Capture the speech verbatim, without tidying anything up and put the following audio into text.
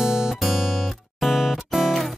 (no speech)